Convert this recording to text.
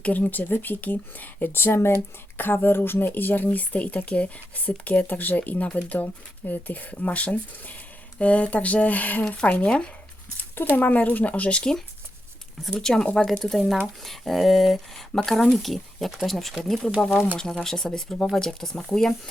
Cukiernicze wypieki, dżemy, kawy różne i ziarniste, i takie sypkie, także i nawet do tych maszyn. Także fajnie. Tutaj mamy różne orzeszki. Zwróciłam uwagę tutaj na makaroniki. Jak ktoś na przykład nie próbował, można zawsze sobie spróbować, jak to smakuje.